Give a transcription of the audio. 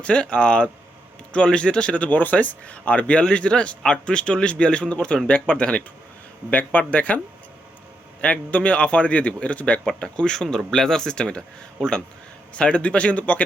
হচ্ছে 44 যেটা সেটা হচ্ছে বড় সাইজ, আর 42 যেটা 38, 40, 42 পর্যন্ত পড়তে পারেন। ব্যাক পার্ট দেখান একটু, ব্যাক পার্ট দেখান, একদমই অফারে দিয়ে দিব। এটা হচ্ছে ব্যাক পার্টটা, খুবই সুন্দর ব্লেজার সিস্টেম। এটা উল্টান, সাইডের দুই পাশে কিন্তু পকেট।